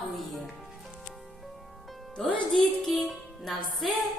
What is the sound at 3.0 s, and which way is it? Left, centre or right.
Music, centre.